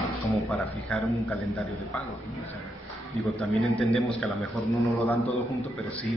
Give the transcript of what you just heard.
como para fijar un calendario de pagos, ¿no? O sea, digo, también entendemos que a lo mejor no nos lo dan todo junto, pero sí.